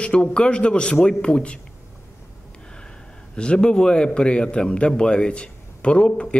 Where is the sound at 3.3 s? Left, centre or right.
Centre.